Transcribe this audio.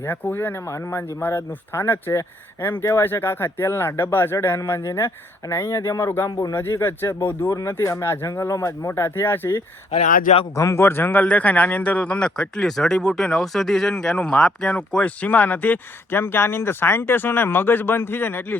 ભેખું છે ને એમાં હનુમાનજી મહારાજનું સ્થાનક છે. એમ કહેવાય છે કે આખા તેલના ડબ્બા ચડે હનુમાનજીને. અને અહીંયાથી અમારું ગામ બહુ નજીક જ છે, બહુ દૂર નથી. અમે આ જંગલોમાં જ મોટા થયા છીએ. અને આજે આખું ઘમઘોર જંગલ દેખાય ને આની અંદર તો તમને કેટલી જડીબુટી અને ઔષધિ છે ને કે એનું માપ કે એનું કોઈ સીમા નથી. કેમ કે આની અંદર સાયન્ટિસ્ટોને મગજ બંધ થઈ જાય ને એટલી.